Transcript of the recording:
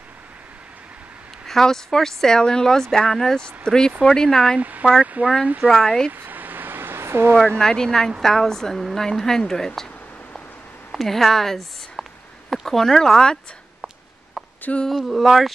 House for sale in Los Banos, 349 Park Warren Drive for $99,900. It has a corner lot, two large